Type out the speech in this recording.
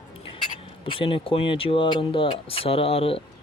Bu sene Konya civarında sarı arı.